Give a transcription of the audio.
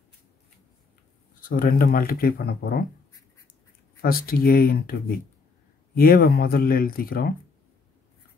So ரெண்டும் multiply பண்ண போகிறோம். First A into B. ஏவை முதல்ல எழுதிக்கிறோம்.